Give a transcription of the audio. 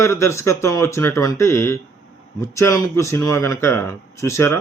గారి దర్శకత్వం వచ్చినటువంటి ముత్యాల ముగ్గు సినిమా గనక చూసారా?